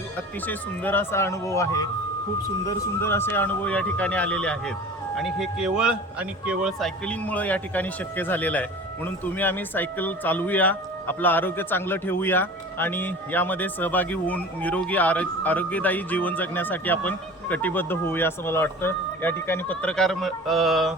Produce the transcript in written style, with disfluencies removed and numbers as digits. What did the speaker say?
अतिशय सुंदर असा अनुभव आहे. खूप सुंदर सुंदर असे अनुभव या ठिकाणी आलेले आहेत आणि हे केवळ आणि केवळ सायकलिंगमुळं या ठिकाणी शक्य झालेलं आहे. म्हणून तुम्ही आम्ही सायकल चालवूया, आपलं आरोग्य चांगलं ठेवूया आणि यामध्ये सहभागी होऊन निरोगी आरोग्यदायी जीवन जगण्यासाठी आपण कटिबद्ध होऊया असं मला वाटतं. या ठिकाणी पत्रकार.